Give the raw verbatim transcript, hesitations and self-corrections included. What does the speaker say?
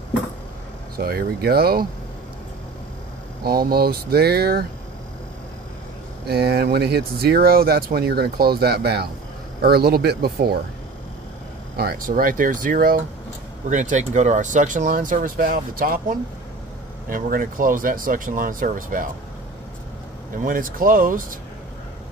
So here we go. Almost there. And when it hits zero, that's when you're gonna close that valve, or a little bit before. All right, so right there, zero. We're gonna take and go to our suction line service valve, the top one, and we're gonna close that suction line service valve. And when it's closed,